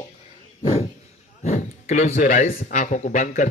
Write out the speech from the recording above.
Close your eyes, आंखों को बंद कर।